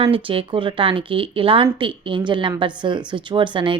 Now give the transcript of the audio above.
చేకూరటానికి ఇలాంటి Angel numbers, switch words అనేది.